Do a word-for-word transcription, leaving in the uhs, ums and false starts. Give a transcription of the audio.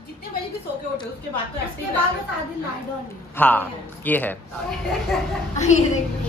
जितने बजे भी सो के उठे उसके बाद तो उसके बाद बस आधी लाई डाउन। हाँ, ये है। ये देखिए।